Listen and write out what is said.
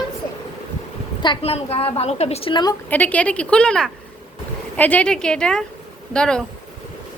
থাক নামুক, ভালো করে বৃষ্টি নামুক। এটা কি, এটা কি খুলো না। এই যে এটা কি, এটা ধরো।